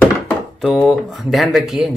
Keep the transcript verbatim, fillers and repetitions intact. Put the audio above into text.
तो ध्यान रखिए।